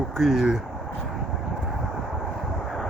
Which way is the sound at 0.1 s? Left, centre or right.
Centre.